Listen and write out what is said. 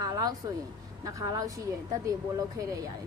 လောက်ဆိုရင် နှစ်ခါလောက်ရှိတယ် သတ်သေဖို့လုပ်ခဲ့တဲ့အရာတွေ။